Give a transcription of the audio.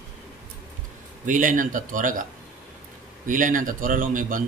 వీలైనంత త్వరలో మీ బంధు.